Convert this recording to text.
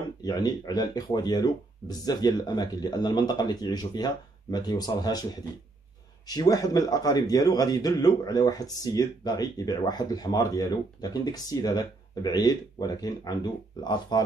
يعني على الاخوة ديالو بزاف ديال الأماكن، لأن المنطقة اللي تيعيشوا فيها ما تيوصلهاش الحديد. شي واحد من الأقارب ديالو غادي يدلو على واحد السيد باغي يبيع واحد الحمار ديالو، لكن ديك السيد هذاك بعيد ولكن عنده الأطفال.